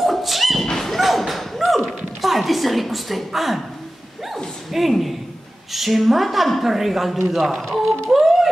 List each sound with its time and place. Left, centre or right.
0.0 s a sound: centre
0.7 s thump: centre
2.2 s a woman's voice: centre
4.7 s a woman's voice: centre
8.1 s music: centre